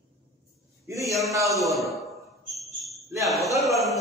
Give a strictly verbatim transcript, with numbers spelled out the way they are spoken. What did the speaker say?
இது இரண்டாவது வருடம் இல்லையா? முதல் வருடம்.